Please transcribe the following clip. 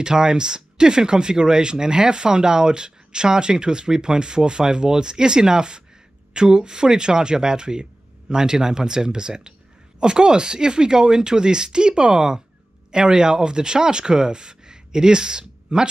Times, different configuration, and have found out charging to 3.45 volts is enough to fully charge your battery, 99.7%. Of course, if we go into the steeper area of the charge curve, it is much